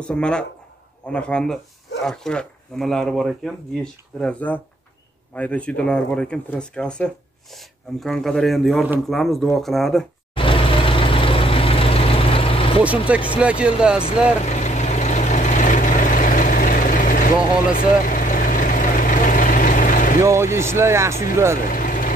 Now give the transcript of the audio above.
Mana onaxonni akva nimalari bor ekan, eshik, deraza, mayda chuydalari bor ekan, traskasi. Imkon qadar endi yordam qilamiz, duo qiladi. Qo'shimcha kuchlar keldi azizlar. Xudo xolasa bu yog'iga ishlar yaxshi yuradi.